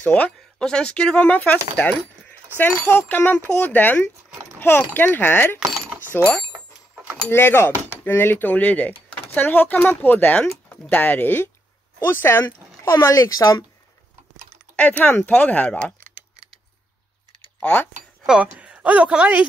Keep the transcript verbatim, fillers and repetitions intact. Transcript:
Så. Och sen skruvar man fast den. Sen hakar man på den haken här. Så. Lägg av. Den är lite olydig. Sen hakar man på den där i. Och sen har man liksom ett handtag här, va. Ja. Ja. Och då kan man